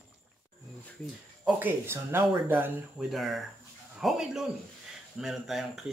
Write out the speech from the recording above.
Okay, so now we're done with our homemade lomi. Meron tayong